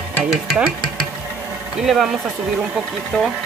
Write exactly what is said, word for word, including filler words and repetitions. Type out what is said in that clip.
Ahí está. Y le vamos a subir un poquito.